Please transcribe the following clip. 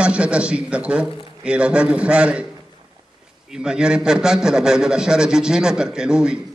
Fascia da sindaco, e lo voglio fare in maniera importante, la voglio lasciare a Gigino perché lui